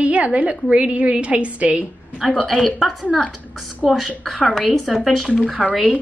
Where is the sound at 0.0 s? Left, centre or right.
Right.